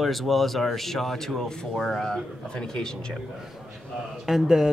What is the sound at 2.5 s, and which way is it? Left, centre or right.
Speech, centre.